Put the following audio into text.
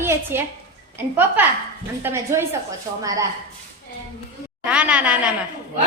છીએ અને પપ્પા, આમ તમે જોઈ શકો છો અમારા નાના નાનામાં.